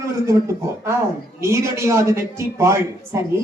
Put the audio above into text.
இருந்து விட்டு போ. நீரணியாத நெற்றி பாழ். சரி.